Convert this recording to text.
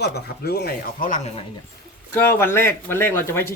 ก่อนป่ะครับหรือว่าไงเอาเข้ารังยังไงเนี่ย ก็วันแรกเราจะไว้